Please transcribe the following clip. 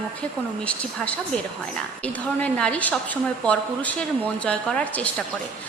মুখে কোনো মিষ্টি ভাষা বের হয় না। এই ধরনের নারী সবসময় পরপুরুষের মন জয় করার চেষ্টা করে।